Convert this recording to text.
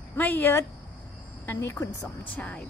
ไม่ยึด อันนี้คุณสมชาย